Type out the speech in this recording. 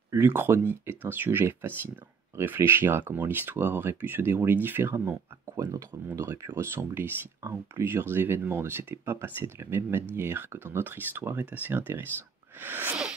L'uchronie est un sujet fascinant. Réfléchir à comment l'histoire aurait pu se dérouler différemment, à quoi notre monde aurait pu ressembler si un ou plusieurs événements ne s'étaient pas passés de la même manière que dans notre histoire est assez intéressant.